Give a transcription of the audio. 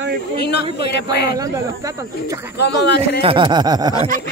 Y no, mire pues. ¿Cómo va a creer?